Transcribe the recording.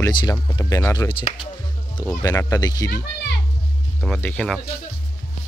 বলেছিলাম একটা ব্যানার রয়েছে, তো ব্যানারটা দেখিয়ে দিই, তোমরা দেখে নাও।